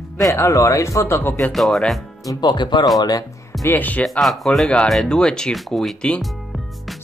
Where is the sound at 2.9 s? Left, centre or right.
Left.